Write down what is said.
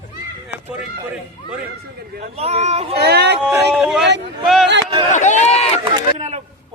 Poring, poring, poring. Allahu Akbar.